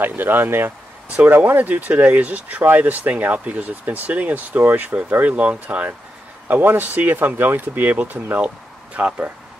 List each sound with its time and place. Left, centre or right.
0.2 s speech: right
1.5 s speech: right
6.5 s speech: right
8.0 s speech: right